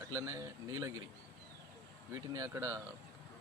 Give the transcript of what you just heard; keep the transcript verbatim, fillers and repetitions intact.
అట్లనే నీలగిరి, వీటిని అక్కడ.